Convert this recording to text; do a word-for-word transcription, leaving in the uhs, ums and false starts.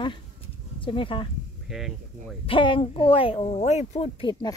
ใช่ไหมคะ แพงกล้วย แพงกล้วย โอ้ยพูดผิดนะคะ